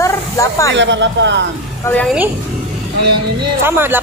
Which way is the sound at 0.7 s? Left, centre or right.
Right.